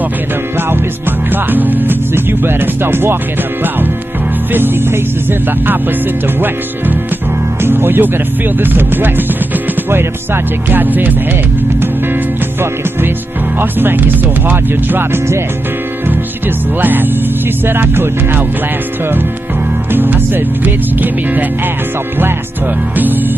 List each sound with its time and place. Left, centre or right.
1.3 s speech: right
4.5 s speech: right
7.6 s speech: right
13.6 s speech: right
16.8 s speech: right
19.9 s speech: right